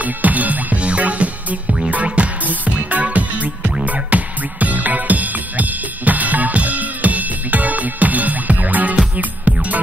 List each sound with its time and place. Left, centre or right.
0.0 s music: right